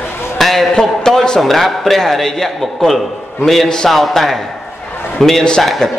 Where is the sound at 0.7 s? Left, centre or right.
Centre.